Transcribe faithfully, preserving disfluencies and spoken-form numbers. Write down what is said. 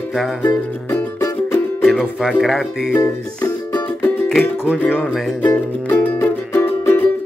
E lo fa gratis, che coglione.